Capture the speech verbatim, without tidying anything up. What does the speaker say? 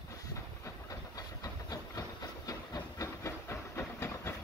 (no speech)